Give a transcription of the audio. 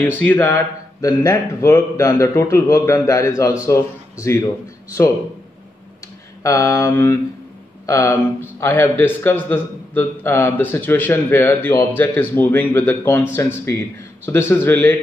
You see that the net work done, the total work done, that is also zero. So I have discussed the situation where the object is moving with a constant speed. So this is related.